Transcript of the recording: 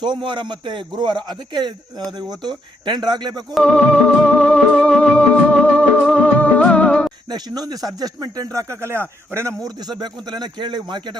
ಸೋಮವಾರ ಮತ್ತು ಗುರುವಾರ ಅದಕ್ಕೆ ಅದು ಇವತ್ತು ಟೆಂಡರ್ ಆಗಲೇಬೇಕು. ನೆಕ್ಸ್ಟ್ ಇನ್ನೊಂದು ದಿವಸ ಅಡ್ಜಸ್ಟ್ಮೆಂಟ್ ಟೆಂಡರ್ ಹಾಕಕ್ಕಲ್ಲ, ಅವ್ರೇನೋ 3 ದಿವಸ ಬೇಕು ಅಂತಲೇನೋ ಕೇಳಿ ಮಾರ್ಕೆಟ್.